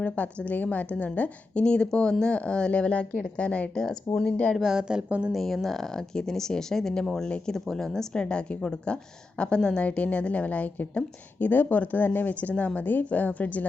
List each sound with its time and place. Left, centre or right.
0.0 s a woman's voice: left
1.6 s speech: centre
3.8 s speech: centre
4.5 s a woman's voice: centre
5.0 s a woman's voice: right
5.3 s a woman's voice: centre; by 12.3 s left
12.3 s a woman's voice: left